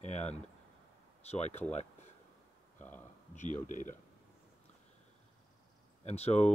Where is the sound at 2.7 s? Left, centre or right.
Centre.